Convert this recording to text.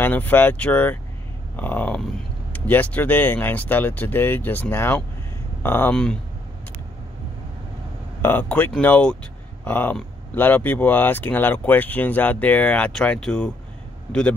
Manufacturer yesterday, and I installed it today just now. A quick note, a lot of people are asking a lot of questions out there. I try to do the